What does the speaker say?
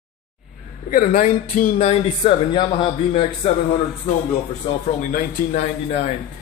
We got a 1997 Yamaha VMAX 700 snowmobile for sale for only $19.99.